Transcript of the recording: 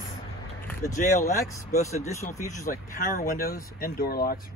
The JLX boasts additional features like power windows and door locks,